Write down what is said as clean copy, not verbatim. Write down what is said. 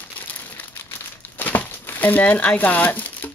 And then I got